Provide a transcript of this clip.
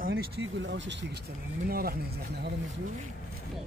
Einstieg ولا Ausstieg اشتري، يعني من وين راح ننزل إحنا؟ هذا النزول.